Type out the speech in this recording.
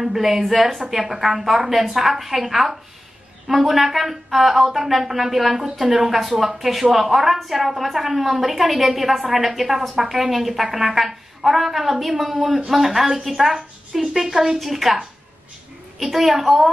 Blazer setiap ke kantor dan saat hangout menggunakan outer dan penampilanku cenderung casual. Orang secara otomatis akan memberikan identitas terhadap kita atas pakaian yang kita kenakan. Orang akan lebih mengenali kita typically Chika. Itu yang oh.